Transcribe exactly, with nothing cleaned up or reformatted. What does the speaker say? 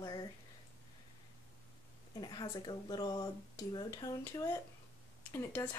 And it has like a little duotone to it, and it does